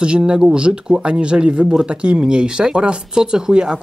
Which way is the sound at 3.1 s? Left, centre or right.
Right.